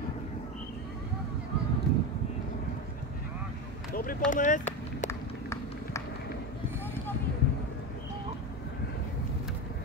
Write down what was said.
Dobry pomysł.